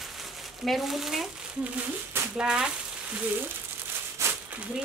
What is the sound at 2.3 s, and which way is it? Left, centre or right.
Speech, centre.